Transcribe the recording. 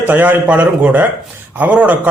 தயாரிப்பாளரும் கூட. அவரோட.